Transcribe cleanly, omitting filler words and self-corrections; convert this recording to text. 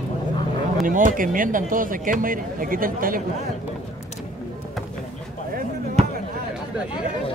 Ni modo que enmiendan todo se quema, mire. Aquí está el teléfono.